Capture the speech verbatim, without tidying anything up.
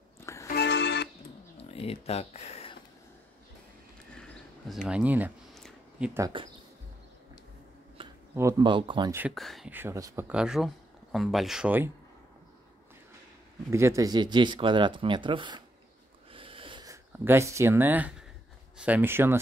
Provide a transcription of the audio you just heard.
Итак, звонили. Итак, вот балкончик, еще раз покажу. Он большой. Где-то здесь десять квадратных метров. Гостиная, совмещенная.